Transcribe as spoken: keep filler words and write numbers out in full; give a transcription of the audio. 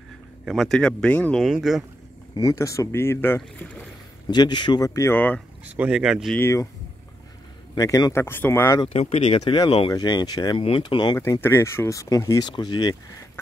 É uma trilha bem longa, muita subida, dia de chuva pior, escorregadio. Né? Quem não está acostumado tem um perigo. A trilha é longa, gente, é muito longa, tem trechos com riscos de